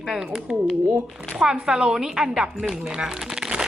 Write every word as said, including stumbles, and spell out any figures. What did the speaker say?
หนึ่งโอ้โห ความ slow นี่อันดับหนึ่งเลยนะ